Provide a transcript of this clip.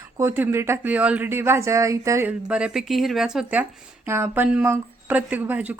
कोथिंबीर टाकली. ऑलरेडी भाज्या इथं बऱ्यापैकी हिरव्याच होत्या, पण मग प्रत्येक भाजी.